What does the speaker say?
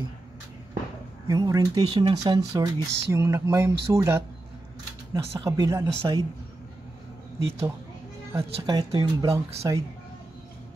Yung orientation ng sensor is yung may sulat nasa kabila na side dito, at saka ito yung blank side.